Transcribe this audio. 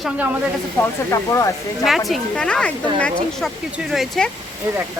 সঙ্গে আমাদের কাছে ফলসের কাপড়ও আছে। ম্যাচিং, তাই না? একদম ম্যাচিং সবকিছুই রয়েছে। এই একটা।